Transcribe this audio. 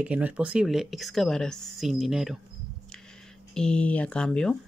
Que no es posible excavar sin dinero. Y a cambio,